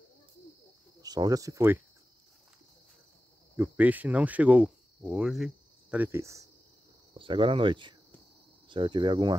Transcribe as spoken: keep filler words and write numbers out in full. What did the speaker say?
O sol já se foi. E o peixe não chegou. Hoje tá difícil. Só se agora à noite. Se eu tiver alguma